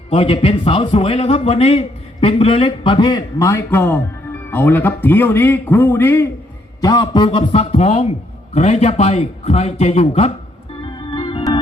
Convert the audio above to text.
ก็จะเป็นสาวสวยแล้วครับวันนี้เป็นเรือเล็กประเภทไม้กอ เอาละครับเที่ยวนี้คู่นี้ เจ้าปูกับสักทอง ใครจะไปใครจะอยู่ครับ